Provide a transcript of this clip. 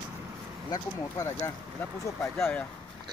Él la acomodó para allá, él la puso para allá, vea.